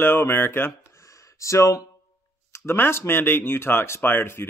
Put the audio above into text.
Hello, America. So, the mask mandate in Utah expired a few